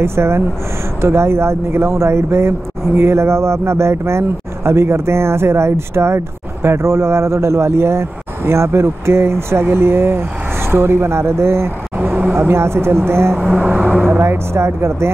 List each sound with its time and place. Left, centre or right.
0.0 s speech: right
12.0 s speech: right
12.4 s speech: right
13.4 s speech: right
14.0 s speech: right